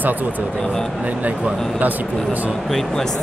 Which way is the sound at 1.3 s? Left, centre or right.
Right.